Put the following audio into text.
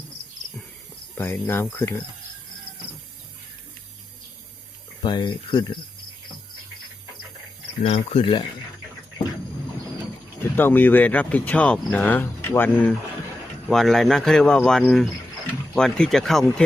ไปน้ำขึ้นแล้ว ไฟขึ้นแล้ว น้ำขึ้นแล้ว จะต้องมีเวรรับผิดชอบนะ วันอะไรนะ เขาเรียกว่าวันที่จะเข้ากรุงเทพ